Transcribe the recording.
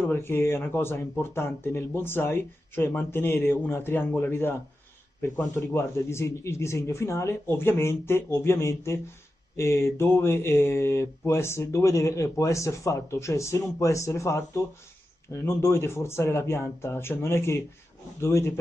Perché è una cosa importante nel bonsai, cioè mantenere una triangolarità per quanto riguarda il disegno finale. Ovviamente dove può essere fatto, cioè se non può essere fatto non dovete forzare la pianta, cioè non è che dovete